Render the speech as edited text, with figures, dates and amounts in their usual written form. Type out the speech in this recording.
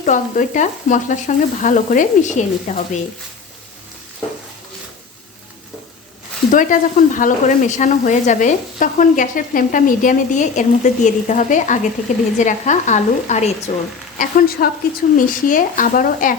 টক দইটা মশলার সঙ্গে ভালো করে মিশিয়ে নিতে হবে। দইটা যখন ভালো করে মেশানো হয়ে যাবে তখন গ্যাসের ফ্লেমটা মিডিয়ামে দিয়ে এর মধ্যে দিয়ে দিতে হবে আগে থেকে ভেজে রাখা আলু আর এঁচোড়। এখন সব কিছু মিশিয়ে আবারও এক